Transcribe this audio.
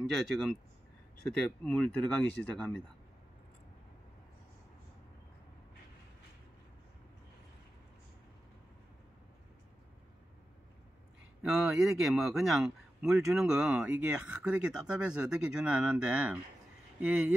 이제 지금 수태 물 들어가기 시작합니다. 이렇게 뭐 그냥 물 주는 거 이게 그렇게 답답해서 어떻게 주나 하는데,